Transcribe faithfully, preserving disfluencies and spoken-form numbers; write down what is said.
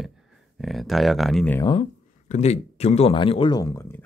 예, 다이아가 아니네요. 근데 경도가 많이 올라온 겁니다.